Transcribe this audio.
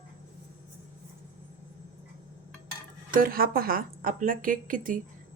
तर हा पहा, आपला केक किती.